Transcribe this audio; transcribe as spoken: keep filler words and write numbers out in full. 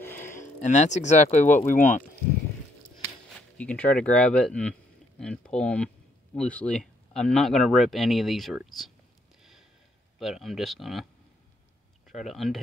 And that's exactly what we want. You can try to grab it and, and pull them loosely. I'm not gonna rip any of these roots, but I'm just gonna try to untangle.